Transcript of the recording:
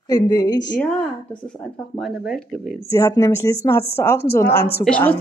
Finde ich. Ja, das ist einfach meine Welt gewesen. Sie hat nämlich letztes Mal hattest du auch so einen Anzug an.